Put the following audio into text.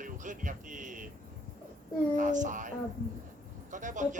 เร็วขึ้นครับที่ ขาซ้าย ก็ได้บอล